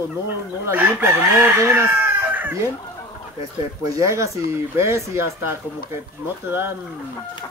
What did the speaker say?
No la limpias o no ordenas bien, pues llegas y ves y hasta como que no te dan.